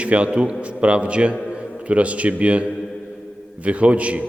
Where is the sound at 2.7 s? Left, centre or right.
Centre.